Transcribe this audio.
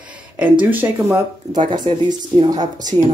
And do shake them up. Like I said, these, you know, have tea in